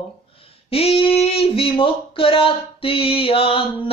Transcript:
Η δημοκρατία.